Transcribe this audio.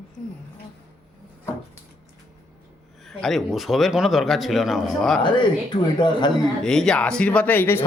আরে ওসবের কোনো দরকার ছিল না বাবা। আরে একটু এটা খালি। এই যে আশীর্বাদে এইটাই।